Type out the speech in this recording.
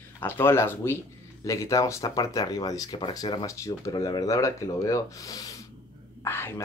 A todas las Wii le quitábamos esta parte de arriba, dizque para que se viera más chido. Pero la verdad, ahora que lo veo, ay, me